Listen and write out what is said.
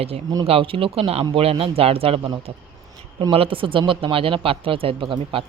म्हणून गावची लोकं ना आंबोळ्यांना जाड जाड बनवतात, पण मला तसं जमत नाही. माझ्या ना पातळच आहेत बघा, मी पातळ.